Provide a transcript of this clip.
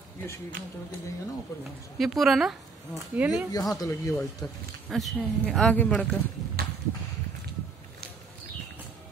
ये सीढ़ियाँ चढ़ के गई है ना ऊपर यहाँ से। ये पूरा ना? हाँ, ये नहीं यहाँ तक लगी है वाइट तक। अच्छा, ये आगे बढ़कर।